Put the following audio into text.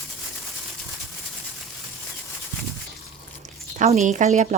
เท่านี้ก็เรียบร้อย